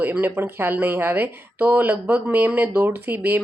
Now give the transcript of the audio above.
એમને પણ ખ્યાલ નહીં આવે. તો લગભગ મેં એમને 1.5થી 2.